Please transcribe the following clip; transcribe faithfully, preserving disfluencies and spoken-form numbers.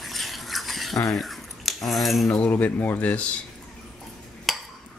Alright, I'll add in a little bit more of this.